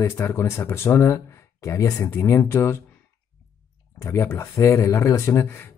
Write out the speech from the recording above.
De estar con esa persona, que había sentimientos, que había placer en las relaciones.